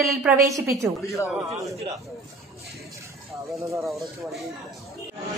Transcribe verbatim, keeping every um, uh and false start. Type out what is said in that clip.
പ്രവേശിപ്പിച്ചു.